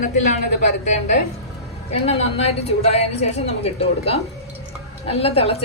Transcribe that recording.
ാണിത് പരത്തേണ്ടത്. എണ്ണ നന്നായിട്ട് ചൂടായതിനു ശേഷം നമുക്ക് ഇട്ട് കൊടുക്കാം. നല്ല തിളച്ച.